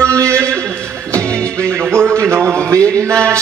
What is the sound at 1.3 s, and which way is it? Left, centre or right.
Music, left.